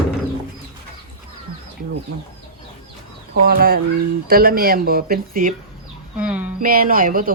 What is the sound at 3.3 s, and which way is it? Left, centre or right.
A woman's voice, right.